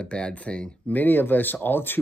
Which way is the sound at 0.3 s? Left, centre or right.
Left.